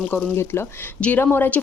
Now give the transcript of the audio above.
करून घेतलं. जिरं मोहऱ्याची.